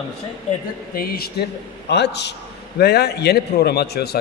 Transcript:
Şey edit, değiştir, aç veya yeni program açıyorsak.